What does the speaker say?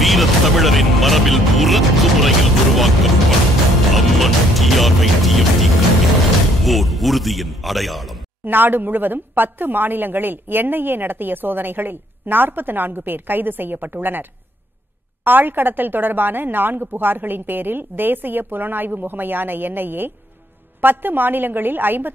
வீரத் தமிழரின் மரபில் உருக்கு முறையில் உருவாக்கப்படும் அம்மன் TRY TMT கம்பி ஓர் உறுதியின் அடையாளம். நாடு முழுவதும் 10 மாநிலங்களில் NIA நடத்திய சோதனைகளில் 44 பேர் கைது செய்யப்பட்டுள்ளனர். ஆள்கடத்தல் தொடர்பான 4 புகார்களின் பேரில் தேசிய புலனாய்வு முகமையான NIA 10 மாநிலங்களில்.